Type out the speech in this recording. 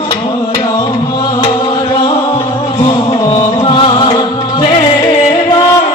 Har Har Mahadev.